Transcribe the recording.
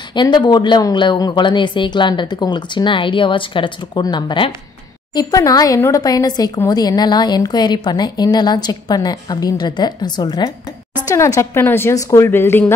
எந்த போர்டில் உங்கள் குழந்தைய சேர்க்கலான்றதுக்கு உங்களுக்கு சின்ன ஐடியாவாச்சும் கிடச்சிருக்கும்னு நம்புகிறேன். இப்போ நான் என்னோட பையனை சேர்க்கும் போது என்னெல்லாம் என்கொயரி பண்ணேன், என்னெல்லாம் செக் பண்ணேன் அப்படின்றத நான் சொல்கிறேன். ஃபஸ்ட்டு நான் செக் பண்ண விஷயம் ஸ்கூல் பில்டிங் தான்.